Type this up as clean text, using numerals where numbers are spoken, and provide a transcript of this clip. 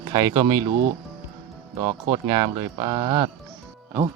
ใครก็ไม่รู้ ดอกโคตรงามเลยป้าด เอ้า